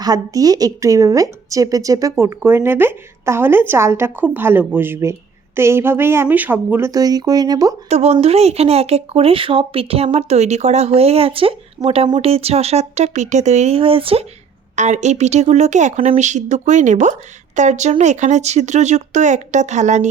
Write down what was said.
হাত দিয়ে একটু এইভাবে চেপে চেপে কোট করে নেবে, তাহলে চালটা খুব ভালো বসবে। তো এইভাবেই আমি সবগুলো তৈরি করে নেব। তো বন্ধুরা, এখানে এক এক করে সব পিঠে আমার তৈরি করা হয়ে গেছে। মোটামুটি 6-7টা পিঠে তৈরি হয়েছে। আর এই পিঠেগুলোকে এখন আমি সিদ্ধ করে নেব। তার জন্য এখানে ছিদ্রযুক্ত একটা থালা নিয়ে।